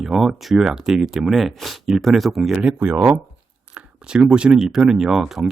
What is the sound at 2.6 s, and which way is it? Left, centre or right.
Speech, centre.